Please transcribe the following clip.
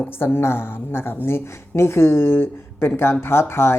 กสนานนะครับ นี่คือเป็นการท้าทาย